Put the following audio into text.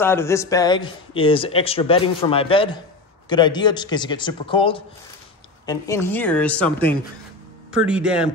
Inside of this bag is extra bedding for my bed. Good idea, just in case it gets super cold. And in here is something pretty damn